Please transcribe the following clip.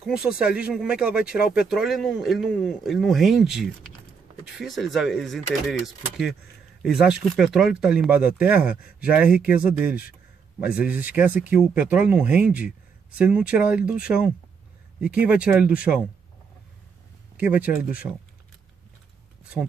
Com o socialismo, como é que ela vai tirar o petróleo? Ele não rende. É difícil eles entenderem isso, porque eles acham que o petróleo que está ali embaixo da terra já é riqueza deles. Mas eles esquecem que o petróleo não rende se ele não tirar ele do chão. E quem vai tirar ele do chão? Quem vai tirar ele do chão? São